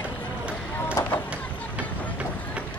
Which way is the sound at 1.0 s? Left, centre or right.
Left.